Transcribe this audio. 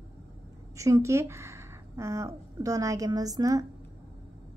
Chunki donagimizni.